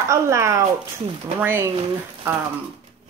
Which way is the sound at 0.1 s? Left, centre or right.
Right.